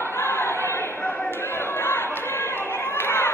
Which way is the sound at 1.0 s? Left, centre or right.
Left.